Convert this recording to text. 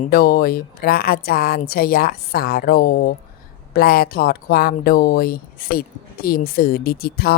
โดยพระอาจารย์ชยสาโร แปลถอดความโดย ศิษย์ทีมสื่อดิจิทัล